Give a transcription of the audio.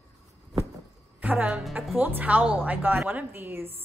Got a cool towel. I got one of these.